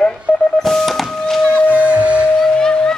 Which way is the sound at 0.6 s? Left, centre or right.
Centre.